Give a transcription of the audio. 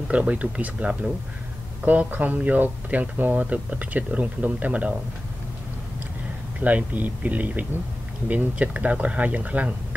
ក្របីទូពីសម្លាប់នោះ ក៏ខំយកផ្ទាំងថ្មទៅបិទផ្ជិតរូងភ្នំតែម្ដង។ ថ្លែងពីពីលីវិញ មានចិត្តក្តៅក្រហាយយ៉ាងខ្លាំង។